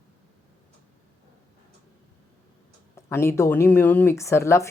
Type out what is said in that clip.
आणि दोन्ही मिळून मिक्सरला.